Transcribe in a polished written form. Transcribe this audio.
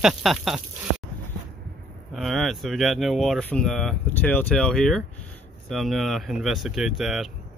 All right, so we got no water from the telltale here. So I'm gonna investigate that.